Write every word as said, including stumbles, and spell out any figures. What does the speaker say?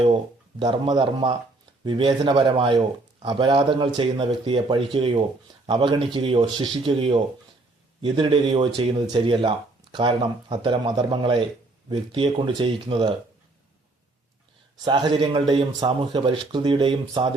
ധർമ്മധർമ്മ വിവേചനപരമായോ അപരാധങ്ങൾ ചെയ്യുന്ന വ്യക്തിയെ പഴിക്കുകയോ അവഗണിക്കുകയോ ശിക്ഷിക്കുകയോ എതിരിടുകയോ ചെയ്യുന്നത് ശരിയല്ല. കാരണം അത്തരം അധർമ്മങ്ങളെ വ്യക്തിയെക്കൊണ്ട് ചെയ്യിക്കുന്നത് സാഹചര്യങ്ങളുടെയും സാമൂഹിക പരിഷ്കൃതിയുടെയും.